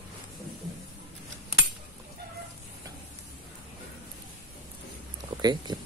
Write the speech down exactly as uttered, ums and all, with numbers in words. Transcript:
Oke, kita